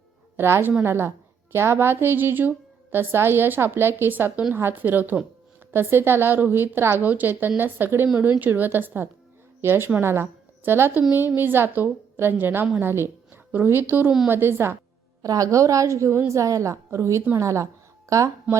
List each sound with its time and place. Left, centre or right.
0.3 s a woman's voice: right
15.2 s a woman's voice: right
18.5 s speech: right